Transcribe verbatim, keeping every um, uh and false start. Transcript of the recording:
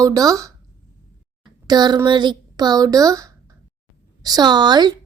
Powder, turmeric powder, salt.